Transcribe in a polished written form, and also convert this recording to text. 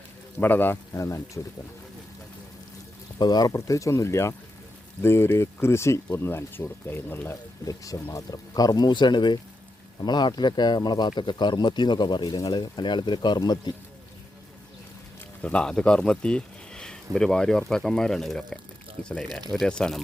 ഇവിടെ ദാ ഇങ്ങനെ നനച്ചു കൊടുക്കണം. അപ്പോൾ വേറെ പ്രത്യേകിച്ചൊന്നുമില്ല, ഇത് ഒരു കൃഷി ഒന്ന് നനച്ചു കൊടുക്കുക എന്നുള്ള ലക്ഷ്യം മാത്രം. കർമൂസാണിത്. നമ്മളെ നാട്ടിലൊക്കെ നമ്മളെ ഭാഗത്തൊക്കെ കർമ്മത്തി എന്നൊക്കെ പറയില്ല നിങ്ങൾ മലയാളത്തിൽ കർമ്മത്തി കേട്ടോ. അത് കർമ്മത്തി ഇവർ ഭാര്യ ഭർത്താക്കന്മാരാണ് ഇവരൊക്കെ, മനസ്സിലായില്ലേ? ഒരു രസമാണ്.